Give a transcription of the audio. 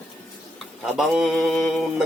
Habang